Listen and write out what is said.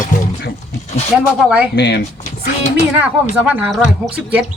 ผม แม่นบ่พ่อไหว แมน 4 มีนาคม2567